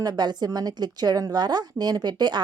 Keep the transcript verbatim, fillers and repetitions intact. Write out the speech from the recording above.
Bell సింబల్ని click చేయడం ద్వారా నేను పెట్టే.